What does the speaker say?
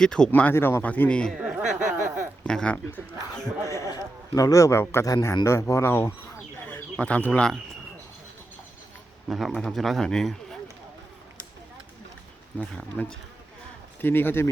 คิดถูกมากที่เรามาพักที่นี่ นะครับ เราเลือกแบบกระทันหันด้วย เพราะเรา มาทำธุระ นะครับ มาทำธุระแถวนี้ นะครับมัน ที่นี่เขาจะมี